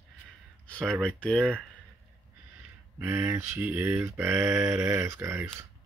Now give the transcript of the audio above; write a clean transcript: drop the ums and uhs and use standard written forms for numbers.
Side right there. Man, she is badass, guys.